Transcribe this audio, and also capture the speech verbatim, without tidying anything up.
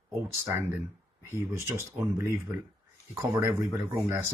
Outstanding. He was just unbelievable. He covered every bit of ground last night.